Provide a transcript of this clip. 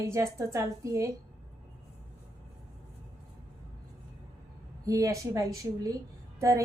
जास्त चालतीये. ही अशी बाई शिवली. तर.